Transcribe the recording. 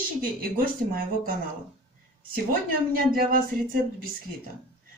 И гости моего канала. Сегодня у меня для вас рецепт бисквита.